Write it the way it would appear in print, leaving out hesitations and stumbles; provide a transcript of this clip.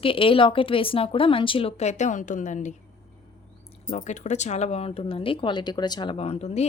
ఏ locket వేసినా కూడా మంచి లుక్ అయితే ఉంటుందండి. లాకెట్ కూడా చాలా బాగుంటుందండి, క్వాలిటీ కూడా చాలా బాగుంటుంది.